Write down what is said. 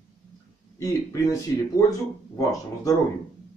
и приносили пользу вашему здоровью.